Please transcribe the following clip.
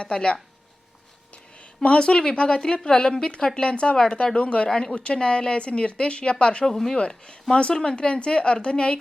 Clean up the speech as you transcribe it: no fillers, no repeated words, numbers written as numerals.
आल्या. महसूल विभागातील प्रलंबित खटल्यांचा वाढता डोंगर आणि उच्च न्यायालयाचे निर्देश या पार्श्वभूमीवर महसूल मंत्र्यांचे अर्धन्यायिक.